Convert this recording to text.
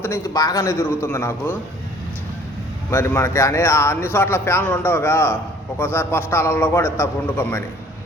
నుంచి బాగానే తిరుగుతుంది నాకు. మరి మనకి అన్ని చోట్ల ఫ్యాన్లు ఉండవుగా, ఒక్కోసారి కొష్టాలలో కూడా ఇస్తారు వండుకోమని.